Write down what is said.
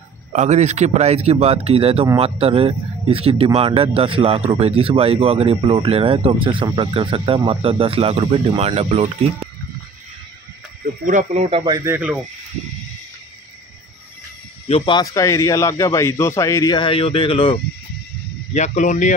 अगर इसके प्राइस की बात की जाए तो मात्र इसकी डिमांड है 10 लाख रुपए। जिस भाई को अगर ये प्लॉट लेना है तो हमसे संपर्क कर सकता है। मात्र 10 लाख रुपए डिमांड है प्लॉट की। तो पूरा प्लॉट है भाई, देख लो। यो पास का एरिया लग गया भाई, दौसा एरिया है यो, देख लो। या कॉलोनी।